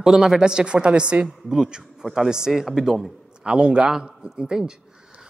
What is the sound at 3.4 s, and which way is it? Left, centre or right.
A man's voice, centre.